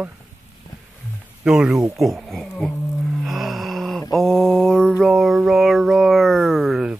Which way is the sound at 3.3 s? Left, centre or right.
Centre.